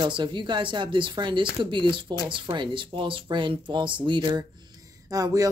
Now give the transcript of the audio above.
So if you guys have this friend, this could be this false friend, false leader. We